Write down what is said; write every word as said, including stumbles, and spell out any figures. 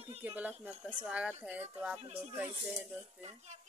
के ब्लॉग में आपका स्वागत है। तो आप लोग कैसे हैं दोस्तों?